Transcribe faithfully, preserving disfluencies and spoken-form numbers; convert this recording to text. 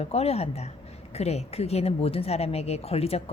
꺼려한다. 그래, 그 개는 모든 사람에게 걸리적.